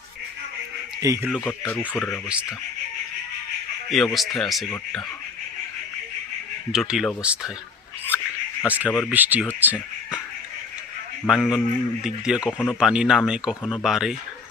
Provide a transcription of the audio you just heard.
এই হলো ঘরটার উপরের অবস্থা। এই অবস্থায় আছে ঘরটা, জটিল অবস্থায়। আজকে আবার বৃষ্টি হচ্ছে। বাঙ্গন দিক দিয়ে কখনো পানি নামে, কখনো বাড়ে।